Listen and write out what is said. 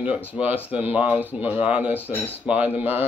Looks worse than Miles Morales and Spider-Man.